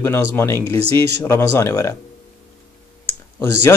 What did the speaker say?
Bûna zimanê îngilîzî ji Remezanê were. Û ziyad.